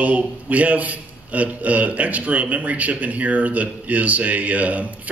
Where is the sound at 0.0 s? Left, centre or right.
Right.